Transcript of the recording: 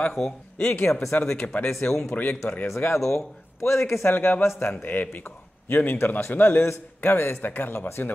Y que a pesar de que parece un proyecto arriesgado, puede que salga bastante épico. Y en internacionales, cabe destacar la ovación de